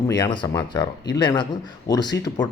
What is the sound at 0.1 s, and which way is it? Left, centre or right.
Speech, centre.